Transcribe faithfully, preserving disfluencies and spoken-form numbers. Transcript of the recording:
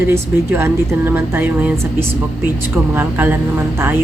Today's video, andito na naman tayo ngayon sa Facebook page ko. Mangalkal na naman tayo.